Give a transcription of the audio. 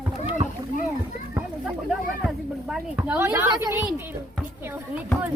Balik. Nicole.